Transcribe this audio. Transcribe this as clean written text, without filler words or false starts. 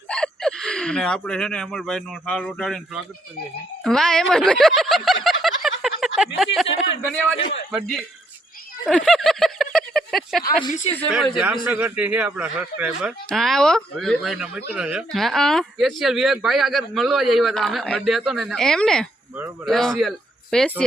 અને આપણે છે ને અમલભાઈ નું શાલ ઓઢાડીને સ્વાગત કરીએ છીએ. વાહ હેમલભાઈ. ધન્યવાદ બધી. આ મિસિસ હેમલ છે. જામનગરથી છે આપણા સબસ્ક્રાઈબર. હા હો. વિવેકભાઈ ના મિત્ર છે. હા. સ્પેશિયલ વિવેકભાઈ આગળ મળવા જ આવ્યા હતા અમે, બર્થડે હતો ને એના. એમ ને? બરોબર. સ્પેશિયલ. સ્પેશિયલ.